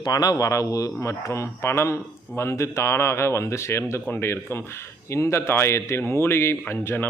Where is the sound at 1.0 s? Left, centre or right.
Left.